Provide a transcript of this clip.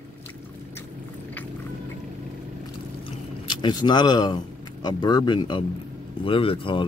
It's not a bourbon, whatever they're called.